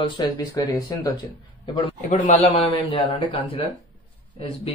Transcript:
SB square చేస్తే ఇంత వచ్చింది. ఇప్పుడు మళ్ళీ మనం ఏం చేయాలంటే కన్సిడర్ ఎస్బి.